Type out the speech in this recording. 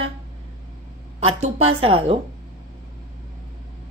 A tu pasado.